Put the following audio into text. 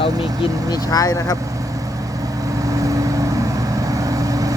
เรามีกินมีใช้นะครับ